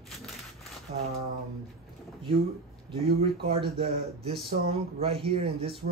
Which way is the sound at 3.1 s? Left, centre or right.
Right.